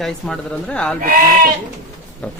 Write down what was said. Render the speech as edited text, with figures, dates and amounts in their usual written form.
Choice ಮಾಡಿದ್ರಂದ್ರೆ ಹಾಲು ಬಿಟ್ಟ ಮೇಲೆ ಕೊಡ್ತೀವಿ. ಓಕೆ.